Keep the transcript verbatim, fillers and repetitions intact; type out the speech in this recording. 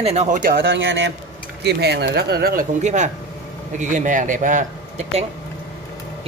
Này nó hỗ trợ thôi nha anh em. Kim hàng là rất rất là khủng khiếp ha. Cái kim hàng đẹp ha, chắc chắn.